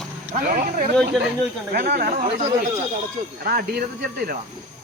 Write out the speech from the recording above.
ഇനി ഒഴിക്കണ്ട, ഇനി ഒഴിക്കണ്ട. എടാ, അടിയിലത്തെ ചിരട്ടില്ലടാ.